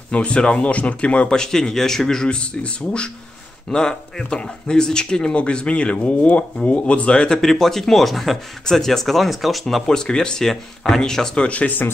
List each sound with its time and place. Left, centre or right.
0.1 s speech: left
1.4 s speech: centre
7.4 s speech: centre
9.8 s speech: centre
11.4 s speech: left